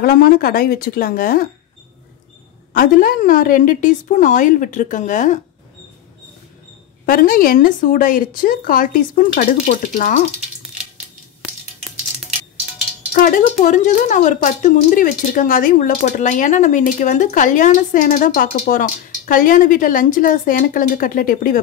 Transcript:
அகலமான கடாய் வச்சுக்கலாங்க. அதில் நான் 2 டீஸ்பூன் ஆயில் விட்டுருக்கேங்க. பாருங்க, எண்ணெய் சூடாயிருச்சு. 1/4 டீஸ்பூன் கடுகு போட்டுக்கலாம். கடுகு பொரிஞ்சதும் நான் ஒரு 10 முந்திரி வச்சுருக்கேங்க, அதையும் உள்ளே போட்டுடலாம். ஏன்னா நம்ம இன்னைக்கு வந்து கல்யாண சேனை தான் பார்க்க போகிறோம். கல்யாண வீட்டில் லஞ்சில் சேனக்கிழங்கு கட்லெட் எப்படி